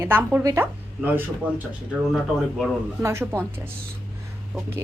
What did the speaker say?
দাম পড়বে এটা 950। এটার ওড়নাটা অনেক বড় ওড়না। 950। ওকে।